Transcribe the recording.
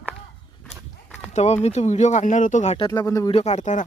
तेव्हा मी तो व्हिडिओ काढणार होतो घाटातला, पण तो व्हिडिओ काढताना.